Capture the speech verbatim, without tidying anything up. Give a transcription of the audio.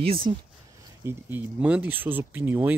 E, e mandem suas opiniões.